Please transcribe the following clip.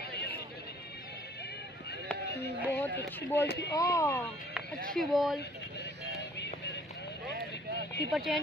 बहुत अच्छी बॉल थी, अच्छी ball, keeper change.